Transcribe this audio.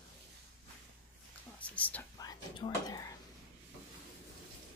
Closet's tucked behind the door there.